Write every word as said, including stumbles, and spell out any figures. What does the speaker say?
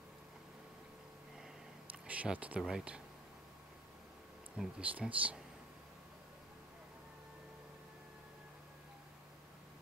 A shot to the right in the distance.